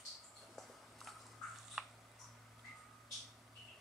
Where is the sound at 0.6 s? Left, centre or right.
Centre.